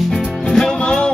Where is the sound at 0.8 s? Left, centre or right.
Centre.